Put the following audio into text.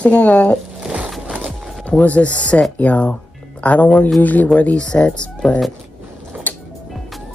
Thing I got was a set, y'all. I don't usually wear these sets, but